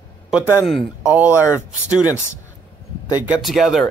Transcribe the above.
But then all our students, they get together.